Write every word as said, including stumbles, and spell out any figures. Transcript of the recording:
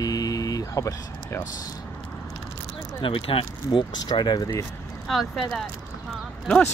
Hobbit house. No, we can't walk straight over there. Oh, so that. Nice.